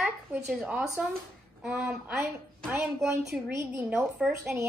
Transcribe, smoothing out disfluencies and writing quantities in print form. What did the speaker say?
Which is awesome. I am going to read the note first, and he